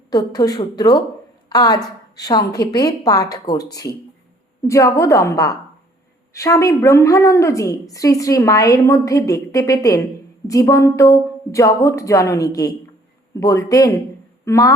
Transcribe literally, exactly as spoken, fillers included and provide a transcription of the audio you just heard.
তথ্যসূত্র আজ সংক্ষেপে পাঠ করছি। জগদম্বা। স্বামী ব্রহ্মানন্দজি শ্রী শ্রী মায়ের মধ্যে দেখতে পেতেন জীবন্ত জগৎ জননীকে। বলতেন, মা।